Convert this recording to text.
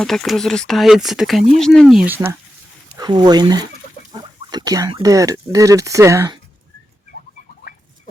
Так розростається, така ніжна-ніжна хвойне. Таке деревце.